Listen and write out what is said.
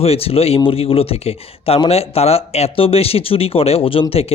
হয়েছিল এই মুরগিগুলো থেকে। তার মানে তারা এত বেশি চুরি করে ওজন থেকে।